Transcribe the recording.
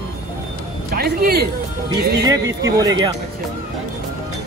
40 की? 20 की, 20 की बोले गया।